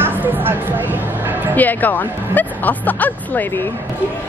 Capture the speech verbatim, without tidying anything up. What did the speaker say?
Ask this Uggs lady. Yeah, go on. Let's ask the Uggs lady.